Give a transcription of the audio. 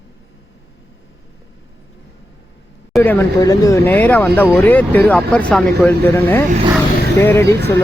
அம்மன் கோயிலேருந்து நேராக வந்தால் ஒரே தெரு, அப்பர் சாமி கோயில் தெருன்னு தேரடி.